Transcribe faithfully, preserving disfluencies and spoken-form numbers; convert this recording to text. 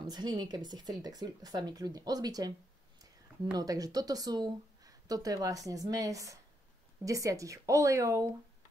Z hliny, keby ste chceli, tak si sa mi kľudne ozvite. No takže toto sú, toto je vlastne zmes desiatich olejov.